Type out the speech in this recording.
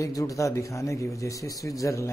एकजुटता दिखाने की वजह से स्विट्जरलैंड।